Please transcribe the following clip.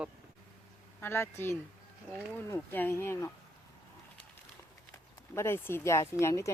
บ มะระจีน โอ้ ลูกใหญ่แฮงเนาะ บ่ได้ฉีดยาฉีดหยังเด้จ้ะ